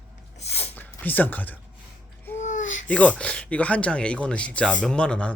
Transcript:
비싼 카드. 이거 한 장에 이거는 진짜 몇만 원 하는.